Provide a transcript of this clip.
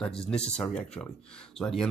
that is necessary actually. So at the end